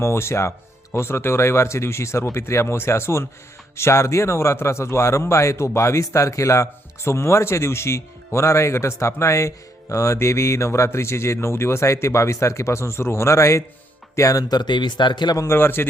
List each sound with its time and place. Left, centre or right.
0.0 s a man's voice: left
15.4 s speech: left